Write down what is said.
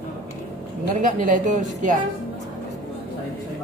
Benar nggak nilai itu sekian?